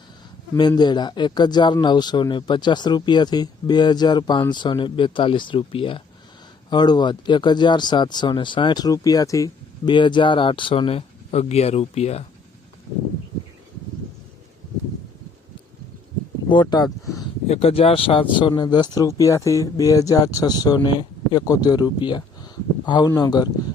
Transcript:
મેંદરડા 1950 રૂપિયાથી 2542 રૂપિયા. હળવદ 1760 રૂપિયાથી 2811 રૂપિયા. બોટાદ 1710 રૂપિયાથી 2671 રૂપિયા. ભાવનગર.